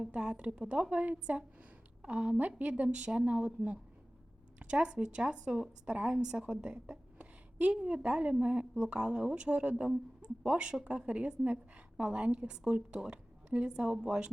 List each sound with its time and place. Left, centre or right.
0.0 s speech: centre
0.9 s a woman's voice: right; by 14.3 s centre